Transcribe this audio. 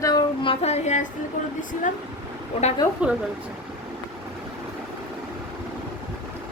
ওর মাথায় hair style করে দিয়েছিলাম, ওটাকেও খুলে ফেলছে।